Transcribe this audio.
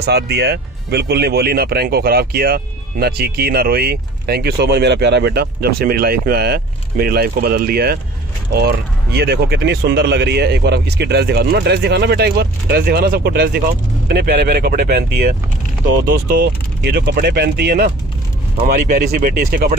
साथ दिया है, बिल्कुल नहीं बोली, ना प्रैंक को ख़राब किया, ना चीकी ना रोई। Thank you so much मेरा प्यारा बेटा, जब से मेरी लाइफ में आया है मेरी लाइफ को बदल दिया है। और ये देखो कितनी सुंदर लग रही है। एक बार इसकी ड्रेस दिखा दो ना, ड्रेस दिखाना बेटा, एक बार ड्रेस दिखाना सबको, ड्रेस दिखाओ। इतने प्यारे प्यारे कपड़े पहनती है। तो दोस्तों ये जो कपड़े पहनती है ना हमारी प्यारी सी बेटी, इसके कपड़े।